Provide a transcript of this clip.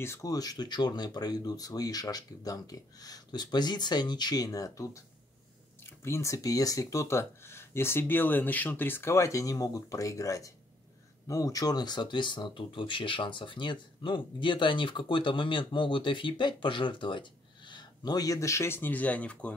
Рискуют, что черные проведут свои шашки в дамки. То есть позиция ничейная. Тут, в принципе, если белые начнут рисковать, они могут проиграть. Ну, у черных, соответственно, тут вообще шансов нет. Ну, где-то они в какой-то момент могут fe5 пожертвовать, но ед6 нельзя ни в коем.